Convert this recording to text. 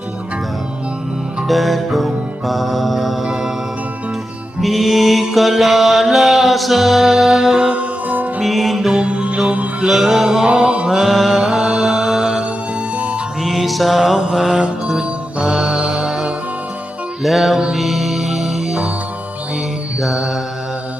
หลัง แดนดงป่า มีกะลาลาเซอ มีหนุ่มหนุ่มเปลอห้องหา มีสาวงามขึ้นมา แล้วมี บิดา